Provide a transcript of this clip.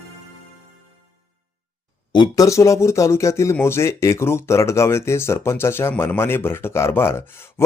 उत्तर सोलापूर तालुक्यातील मौजे एकरूख तरटगाव येथे सरपंचाच्या मनमानी भ्रष्ट कारभार व